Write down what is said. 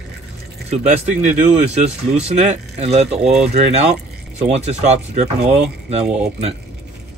So the best thing to do is just loosen it and let the oil drain out. So once it stops dripping oil, then we'll open it.